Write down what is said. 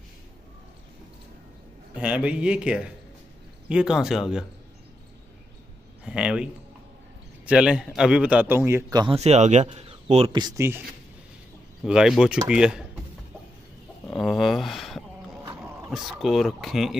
हैं भाई ये क्या है, ये कहाँ से आ गया है भाई? चलें अभी बताता हूँ ये कहाँ से आ गया। और पिस्ती गायब हो चुकी है। इसको रखें।